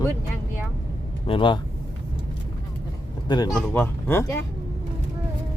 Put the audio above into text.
บึ้นอย่างเดียว แม่นบ่ ได้เล่นบ่ลูกบ่ฮะ จ้ะ